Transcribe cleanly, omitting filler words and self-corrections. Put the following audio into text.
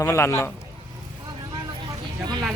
มันลั่นเนาะ